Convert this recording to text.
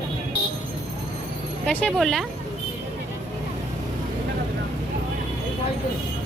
कसे बोलला?